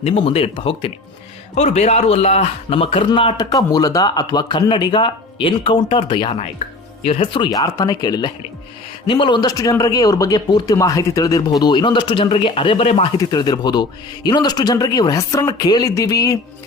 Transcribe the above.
ನಿಮ್ಮ ಮುಂದೆ ಇಡ್ತಾ ಹೋಗ್ತೀನಿ. ಅವರು ಬೇರಾರು ಅಲ್ಲ, ನಮ್ಮ ಕರ್ನಾಟಕ ಮೂಲದ ಅಥವಾ ಕನ್ನಡಿಗ ಎನ್ಕೌಂಟರ್ ದಯಾನಾಯಕ್. ಇವ್ರ ಹೆಸರು ಯಾರು ತಾನೇ ಕೇಳಿಲ್ಲ ಹೇಳಿ? ನಿಮ್ಮಲ್ಲಿ ಒಂದಷ್ಟು ಜನರಿಗೆ ಇವ್ರ ಬಗ್ಗೆ ಪೂರ್ತಿ ಮಾಹಿತಿ ತಿಳಿದಿರಬಹುದು, ಇನ್ನೊಂದಷ್ಟು ಜನರಿಗೆ ಅರೆಬರೆ ಮಾಹಿತಿ ತಿಳಿದಿರಬಹುದು, ಇನ್ನೊಂದಷ್ಟು ಜನರಿಗೆ ಇವ್ರ ಹೆಸರನ್ನು ಕೇಳಿದ್ದೀವಿ.